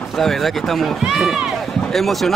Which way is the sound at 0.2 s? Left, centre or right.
Centre.